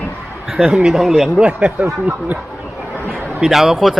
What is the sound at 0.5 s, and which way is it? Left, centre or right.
Speech, centre.